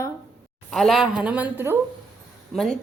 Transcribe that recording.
అలా హనుమంతుడు మంచి.